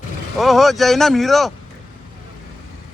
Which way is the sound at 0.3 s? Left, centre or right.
Centre.